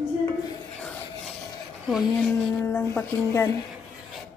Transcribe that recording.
Huwag niyo lang pakinggan.